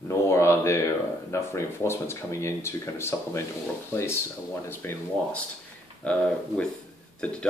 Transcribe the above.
Nor are there enough reinforcements coming in to kind of supplement or replace what has been lost. With the